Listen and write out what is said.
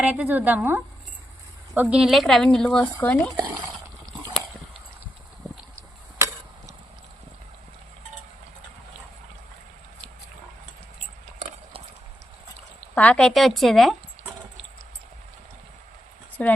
అయితే చూద్దాము. ఒక గిన్నెలోకి రవి నీళ్ళు పోసుకొని పాకైతే వచ్చేదే. చూడండి.